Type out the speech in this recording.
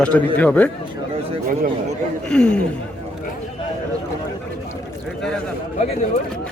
হাঁসটা বিক্রি হবে।